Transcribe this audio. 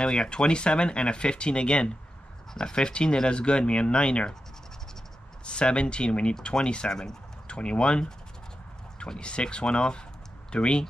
And we got 27 and a 15 again. The 15 that is good, man. Niner. 17, we need 27. 21. 26, one off. 3.